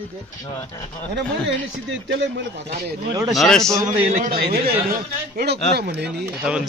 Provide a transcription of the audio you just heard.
होइन, मैले होइन, सिधै त्यसलाई मैले घटाएर हेरेँ। एउटा सानो टोलमा त यसले खेलाइदिएछ। एउटा कुरा भने नि। यता पनि।